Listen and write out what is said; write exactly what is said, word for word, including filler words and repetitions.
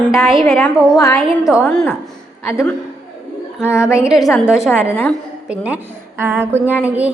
ഉണ്ടായി വരാൻ പോവുകയെന്ന് തോന്നുന്നു. അതും ഭയങ്കര ഒരു സന്തോഷമായിരുന്നു. പിന്നെ കുഞ്ഞാണെങ്കിൽ.